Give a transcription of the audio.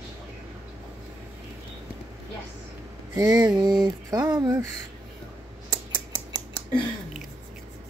Yes. Annie Thomas.